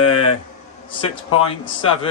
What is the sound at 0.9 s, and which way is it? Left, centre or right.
A man's voice, centre.